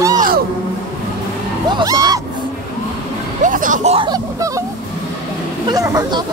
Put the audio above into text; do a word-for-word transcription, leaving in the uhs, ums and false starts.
Oh! What was that? What was that horrible? I never heard that.